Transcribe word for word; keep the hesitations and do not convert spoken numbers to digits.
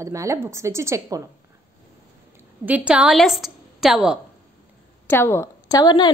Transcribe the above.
அது மேலே புக்ஸ் வச்சு செக் பண்ணும். The tallest tower. Tower, டவர்னா.